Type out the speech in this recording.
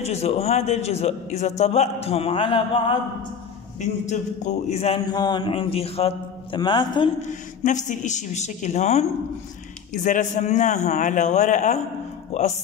الجزء وهذا الجزء إذا طبقتهم على بعض بنطبقوا، إذا هون عندي خط تماثل. نفس الإشي بالشكل هون، إذا رسمناها على ورقة.